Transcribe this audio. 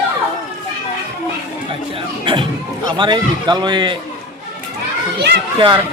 আচ্ছা, আমার এই বিদ্যালয়ে শুধু শিক্ষার।